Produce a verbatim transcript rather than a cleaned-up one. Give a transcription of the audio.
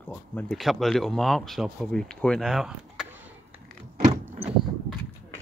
Got maybe a couple of little marks I'll probably point out.